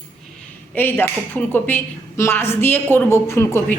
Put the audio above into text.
এই দেখো ফুলকপি মাছ দিয়ে করব ফুলকপি।